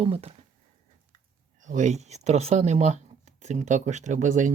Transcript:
Але й троса нема, цим також треба зайнятися.